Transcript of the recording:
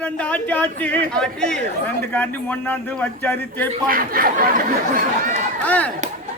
ரெண்டு ஆட்டி ஆட்டி ஆட்டி. ரெண்டு காண்டி மொண்ணாந்து வச்சாரு, தேய்ப்பாரு தேய்ப்பாரு. ஆ.